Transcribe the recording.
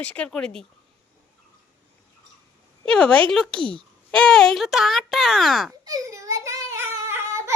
পরিষ্কার করে দিই। এ বাবা, এগুলো কি? এ এগুলো তো আটা।